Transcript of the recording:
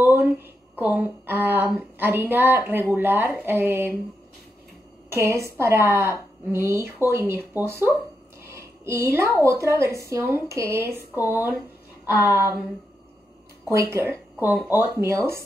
Con harina regular, que es para mi hijo y mi esposo. Y la otra versión que es con Quaker, con oatmeal.